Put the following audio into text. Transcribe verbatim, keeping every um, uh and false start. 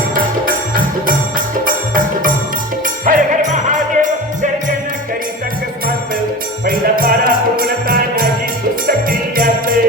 हर हर महादेव गर्जन करीत अकस्मात, पहिला पारा उघडता तानाजी घुसता किल्ल्यात.